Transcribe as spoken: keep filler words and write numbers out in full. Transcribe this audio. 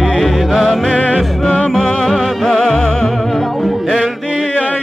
Vida me es amada, el día.